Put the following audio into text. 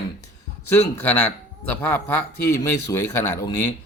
ซึ่งขนาดสภาพพระที่ไม่สวยขนาดองค์นี้